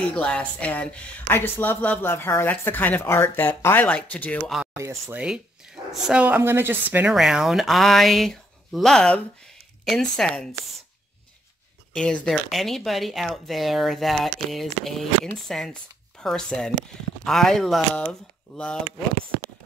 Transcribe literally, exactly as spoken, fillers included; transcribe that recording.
Glass, and I just love, love, love her. That's the kind of art that I like to do, obviously. So I'm gonna just spin around. I love incense. Is there anybody out there that is a incense person? I love, love, whoops.